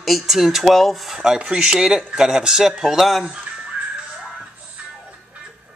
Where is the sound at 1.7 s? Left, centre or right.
Centre.